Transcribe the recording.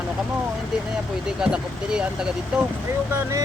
Ano kamo, hindi na ya pwede kadakop diri ang taga dito. Ayo gani.